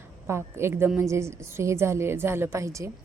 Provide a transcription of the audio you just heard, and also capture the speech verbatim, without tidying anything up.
पाक एकदम म्हणजे हे झाले झालं पाहिजे.